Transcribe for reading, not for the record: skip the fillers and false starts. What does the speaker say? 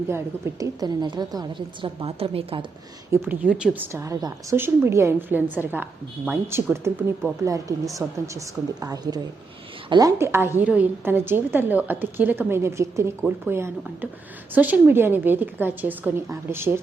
అడుగుపెట్టి తన నటనతో అలరించడం మాత్రమే కాదు, ఇప్పుడు యూట్యూబ్ స్టార్గా, సోషల్ మీడియా ఇన్ఫ్లుయెన్సర్గా మంచి గుర్తింపుని, పాపులారిటీని సొంతం చేసుకుంది ఆ హీరోయిన్. అలాంటి ఆ హీరోయిన్ తన జీవితంలో అతి కీలకమైన వ్యక్తిని కోల్పోయాను అంటూ సోషల్ మీడియాని వేదికగా చేసుకుని ఆవిడ షేర్